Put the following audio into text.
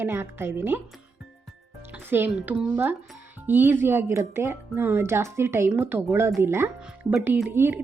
ಹಾಕ್ತಾಯಿದ್ದೀನಿ. ಸೇಮ್ ತುಂಬ ಈಸಿಯಾಗಿರುತ್ತೆ, ಜಾಸ್ತಿ ಟೈಮು ತೊಗೊಳ್ಳೋದಿಲ್ಲ. ಬಟ್ ಇದು ಈ.